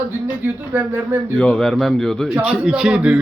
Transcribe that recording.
Dün ne diyordu? Ben vermem diyordu. Yo, vermem diyordu. 2 Kazım da idi.